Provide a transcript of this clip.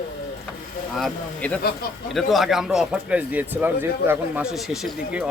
আর এটা তো আগে আমরা অফার প্রাইস দিয়েছিলাম, যেহেতু এখন মাসের শেষের দিকে।